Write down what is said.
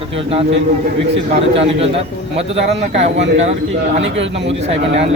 योजना असेल, विकसित भारतच्या अनेक योजना, मतदारांना काय आव्हान करणार की अनेक योजना मोदी साहेबांनी आणल्या?